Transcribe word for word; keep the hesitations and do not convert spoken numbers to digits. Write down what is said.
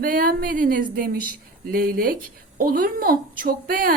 Beğenmediniz demiş. Leylek, olur mu? Çok beğendim.